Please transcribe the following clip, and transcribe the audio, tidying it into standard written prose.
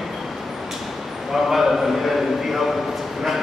طبعا بقى لو خلينا ال V out في ناحية.